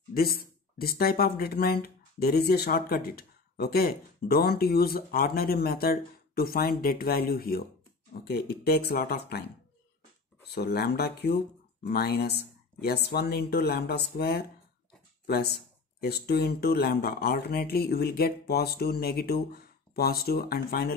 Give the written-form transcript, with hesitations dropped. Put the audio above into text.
This type of determinant, there is a shortcut it. Okay, don't use ordinary method to find det value here. Okay, it takes a lot of time. So lambda cube minus S1 into lambda square plus S2 into lambda. Alternately, you will get positive, negative, positive, and finally.